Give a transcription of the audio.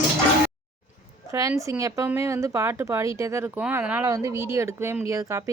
Friends, இங்கே எப்போவுமே வந்து பாட்டு பாடிட்டே தான் இருக்கும். அதனால் வந்து வீடியோ எடுக்கவே முடியாது. காப்பி.